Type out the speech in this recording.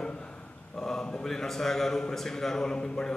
బొబ్బిలి నరసయ్య గారు, ప్రెసిడెంట్ గారు, Olympic body.